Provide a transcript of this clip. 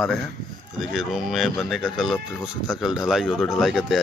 रहे हैं। तो देखिए रूम में बनने का कल हो सकता है कल ढलाई हो तो ढलाई का तैयारी।